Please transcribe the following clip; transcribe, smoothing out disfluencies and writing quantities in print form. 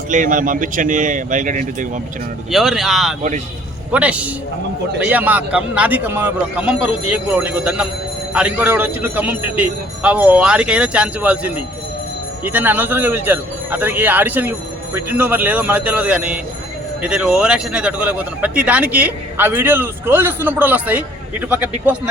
మనం పంపించండి, wild card ఇంటి దగ్గర పంపించండి అని అడుగుతున్నారు. ఎవరిని? కోటేష్. కోటేష్ భయ్యా, మా నాది ఖమ్మమే బ్రో. ఖమ్మం పరువు తీయకు బ్రో, నీకు దండం. ఆడు ఇంకోటి ఎవడు వచ్చిండు ఖమ్మం టెడ్డి, పాపం వాడికైనా ఛాన్స్ ఇవ్వాల్సింది. ఇతన్ని అనవసరంగా పిలిచారు. అతనికి ఆడిషన్ పెట్టిండో మరి లేదో మనకు తెలియదు, కానీ ఇతని ఓవర్ యాక్షన్ నేను తట్టుకోలేకపోతున్నాను. ప్రతి దానికి ఆ వీడియోలు స్క్రోల్ చేస్తున్నప్పుడు వాళ్ళు వస్తాయి. ఇటు పక్క బిగ్ బాస్.